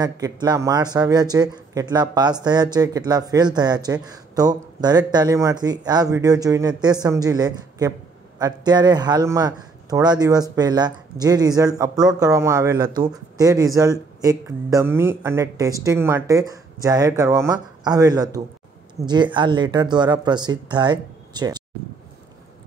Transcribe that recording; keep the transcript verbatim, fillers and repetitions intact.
કેટલા માર્ક્સ આવ્યા છે, કેટલા પાસ થયા છે, કેટલા ફેલ થયા છે. તો દરેક તાલીમાર્થી આ વિડીયો જોઈને તે સમજી લે કે અત્યારે હાલમાં થોડા દિવસ પહેલાં જે રિઝલ્ટ અપલોડ કરવામાં આવેલ હતું તે રિઝલ્ટ એક ડમી અને ટેસ્ટિંગ માટે જાહેર કરવામાં આવેલ હતું, જે આ લેટર દ્વારા પ્રસિદ્ધ થાય છે.